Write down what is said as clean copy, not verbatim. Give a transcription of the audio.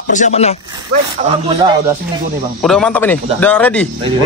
Persiapannya? Alhamdulillah udah seminggu nih, Bang. Udah mantap ini? Udah ready?